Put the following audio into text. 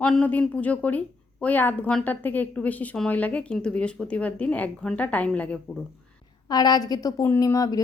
অন্য দিন পুজো করি ওই আধ ঘন্টার থেকে একটু বেশি সময় লাগে, কিন্তু বৃহস্পতিবার দিন 1 ঘন্টা টাইম লাগে পুরো। আর আজকে তো পূর্ণিমা।